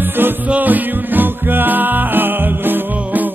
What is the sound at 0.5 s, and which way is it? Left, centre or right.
Music, right.